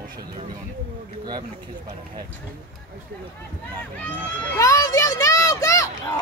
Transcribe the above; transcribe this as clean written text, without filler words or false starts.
Bullshit they're doing. They're grabbing the kids by the head. Not doing that. Go the other, no, go!